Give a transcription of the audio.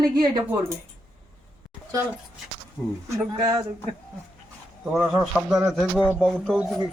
গিয়ে এটা পড়বে। চলো। তোমরা সব সাবধানে থেকো বাবুটাও তুমি।